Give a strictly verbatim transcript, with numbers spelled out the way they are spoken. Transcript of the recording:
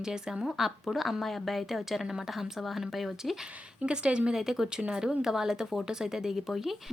చేసాము. అప్పుడు అమ్మాయి అబ్బాయి అయితే వచ్చారన్నమాట హంసవాహనంపై వచ్చి ఇంకా స్టేజ్ మీద అయితే కూర్చున్నారు. ఇంకా వాళ్ళతో ఫొటోస్ అయితే దిగిపోయి.